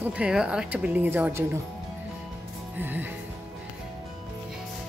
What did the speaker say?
আরেকটা বিল্ডিংয়ে যাওয়ার জন্য।